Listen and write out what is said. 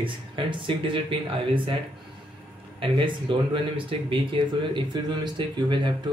Friends, 6-digit pin I will set. And guys, don't do any mistake, be careful. If you do mistake, you will have to